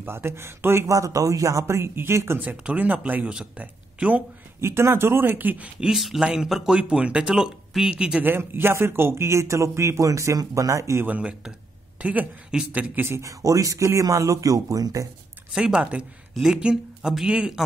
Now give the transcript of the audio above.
बात है। तो एक बात बताओ, यहाँ पर ये कंसेप्ट थोड़ी ना अप्लाई हो सकता है, क्यों? इतना जरूर है कि इस लाइन पर कोई पॉइंट है, चलो P की जगह, या फिर कहो कि ये चलो P point से बना A1 vector, ठीक है, इस तरीके से, और इसके लिए मान लो Q point है, सही बात है। लेकिन अब ये